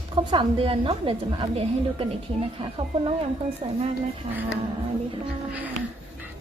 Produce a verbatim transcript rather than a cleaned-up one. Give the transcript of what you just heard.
ครบ สาม เดือนเนาะเดี๋ยวจะมาอัปเดตให้ดูกันอีกทีนะคะ ขอบคุณน้องแอมคนสวยมากนะคะสวัสดีค่ะ